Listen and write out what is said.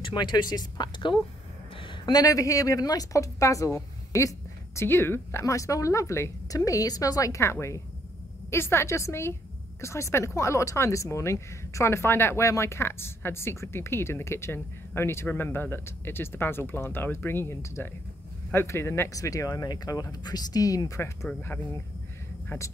Mitosis practical. And then over here we have a nice pot of basil. To you, that might smell lovely. To me, it smells like catwee. Is that just me? Because I spent quite a lot of time this morning trying to find out where my cats had secretly peed in the kitchen, only to remember that it is the basil plant that I was bringing in today. Hopefully the next video I make, I will have a pristine prep room, having had